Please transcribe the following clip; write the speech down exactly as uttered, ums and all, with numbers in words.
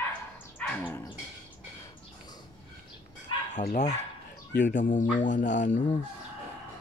Ayan. Hala, yung namumunga na ano.